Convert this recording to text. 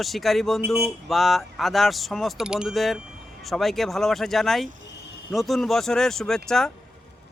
শিকারী বন্ধু বা আদার্স সমস্ত বন্ধুদের সবাইকে ভালোবাসা জানাই, নতুন বছরের শুভেচ্ছা।